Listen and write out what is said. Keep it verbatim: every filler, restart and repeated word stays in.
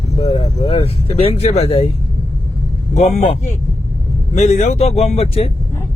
બરાબર. તે બેંક છે બાજાઈ ગોમમાં મેં લીધા તો ગોમ વચ્ચે.